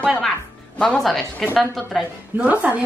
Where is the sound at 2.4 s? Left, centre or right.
Right.